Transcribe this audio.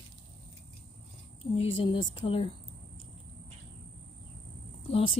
I'm using this color, glossy.